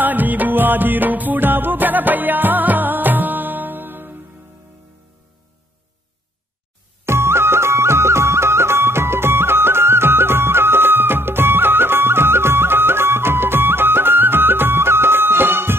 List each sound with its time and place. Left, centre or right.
0.0 s music: right
7.1 s music: right